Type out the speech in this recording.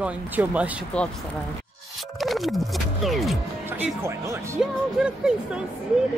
Going to Mush Plopsaland. That is quite nice. Yeah, I'm gonna say so sweet.